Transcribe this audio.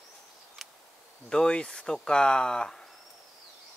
ドイツとか。